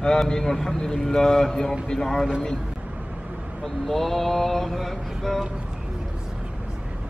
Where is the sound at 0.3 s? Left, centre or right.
Centre.